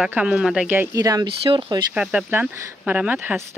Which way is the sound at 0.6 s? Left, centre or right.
Right.